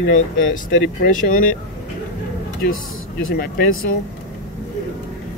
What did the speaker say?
Steady pressure on it. Just using my pencil.